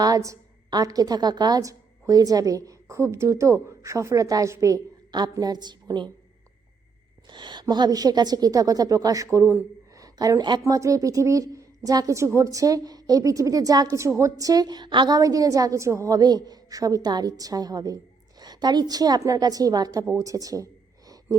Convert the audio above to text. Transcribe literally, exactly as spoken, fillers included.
কাজ, আটকে থাকা কাজ হয়ে যাবে, খুব দ্রুত সফলতা আসবে আপনার জীবনে। মহাবিশ্বের কাছে কৃতজ্ঞতা প্রকাশ করুন, কারণ একমাত্র এই পৃথিবীর যা কিছু ঘটছে, এই পৃথিবীতে যা কিছু হচ্ছে, আগামী দিনে যা কিছু হবে, সবই তার ইচ্ছায় হবে। তার ইচ্ছে আপনার কাছে এই বার্তা পৌঁছেছে।